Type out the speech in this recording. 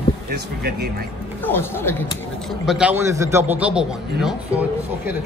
It's a good game, right? No, it's not a good game. But that one is a double-double one, you know? So it's okay to